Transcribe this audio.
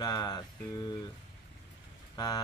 သု တၢ